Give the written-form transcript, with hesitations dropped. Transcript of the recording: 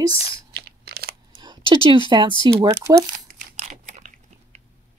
To do fancy work with.